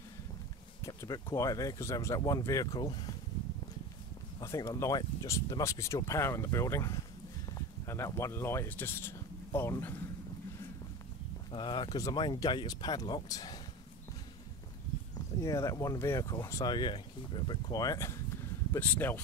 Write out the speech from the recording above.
Kept a bit quiet there because there was that one vehicle. I think the light just, there must be still power in the building, and that one light is just on because the main gate is padlocked. But yeah, that one vehicle, so yeah, keep it a bit quiet, a bit stealthy.